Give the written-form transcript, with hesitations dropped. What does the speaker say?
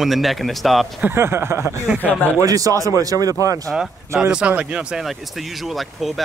In the neck and they stopped. What'd you sauce him with? Show me the punch. Huh? Show me the punch. Like, you know what I'm saying? Like, it's the usual like pullback.